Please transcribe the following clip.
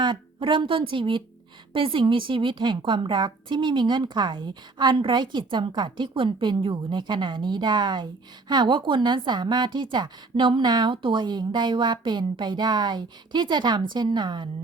เริ่มต้นชีวิตเป็นสิ่งมีชีวิตแห่งความรักที่ไม่มีเงื่อนไข อันไร้ขีดจำกัดที่ควรเป็นอยู่ในขณะนี้ได้ หากว่าคุณนั้นสามารถที่จะโน้มน้าวตัวเองได้ว่าเป็นไปได้ ที่จะทำเช่นนั้น